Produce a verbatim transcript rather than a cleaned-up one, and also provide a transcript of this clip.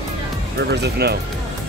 Rivers of No.